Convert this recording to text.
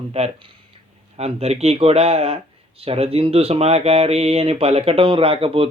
ఉంటారు. అందరికీ కూడా శరదిందు సమాకారి అని పలకటం రాకపోతే.